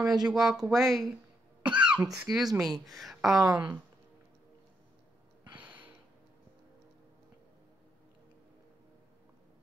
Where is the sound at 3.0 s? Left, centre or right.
Centre.